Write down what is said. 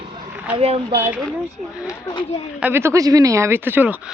अभी हम बादलों से ऊपर जाएंगे। अभी तो कुछ भी नहीं है अभी तो, चलो।